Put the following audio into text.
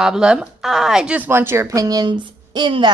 I just want your opinions in that.